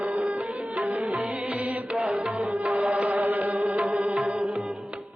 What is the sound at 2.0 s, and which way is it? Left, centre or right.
Tabla, right.